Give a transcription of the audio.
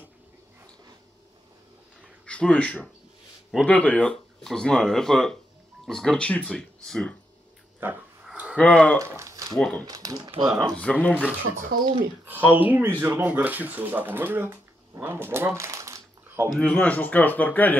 Что еще? Вот это я знаю. Это с горчицей сыр. Так. Вот он. Да. С зерном горчицы. Халуми. Халуми с зерном горчицы. Вот так он выглядит. Да, попробуем. Халуми. Не знаю, что скажет Аркадий.